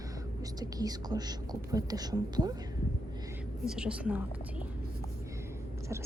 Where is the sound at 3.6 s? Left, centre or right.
Centre.